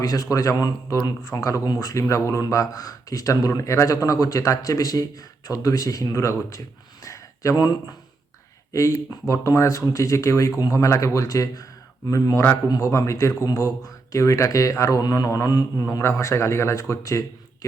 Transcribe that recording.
বিশেষ করে যেমন ধরুন সংখ্যালঘু মুসলিমরা বলুন বা খ্রিস্টান বলুন, এরা যত না করছে তার চেয়ে বেশি ছদ্মবেশী হিন্দুরা করছে। যেমন এই বর্তমানে শুনছি যে কেউ এই কুম্ভ মেলাকে বলছে মরা কুম্ভ বা মৃতের কুম্ভ, কেউ এটাকে আরও অন্য অন্য নোংরা ভাষায় গালিগালাজ করছে। কেউ।